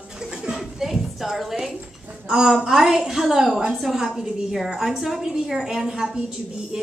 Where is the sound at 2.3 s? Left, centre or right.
Centre.